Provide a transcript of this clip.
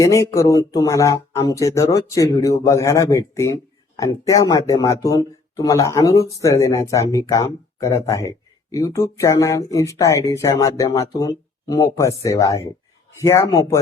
जेणेकरून तुम्हाला आमचे दररोजचे व्हिडिओ बघायला भेटतील आणि त्या माध्यमातून तुम्हाला अनुरूप स्थळ देण्याचं आम्ही काम करत आहे. यूट्यूब चॅनल, इन्स्टा आयडीच्या माध्यमातून मोफत सेवा आहे. ह्या मोफत.